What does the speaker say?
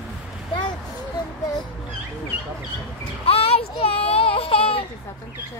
Este.